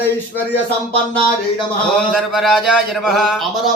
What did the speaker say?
ఐశ్వర్య సంపన్నాయై నమః. ఓం సర్వరాజాయ నమః. అమర.